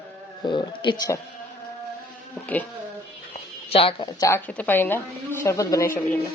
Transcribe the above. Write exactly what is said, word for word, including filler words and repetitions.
হুম, ইচ্ছা। ওকে, চা চা খেতে পারি না, শরবত বানাই সবার জন্য।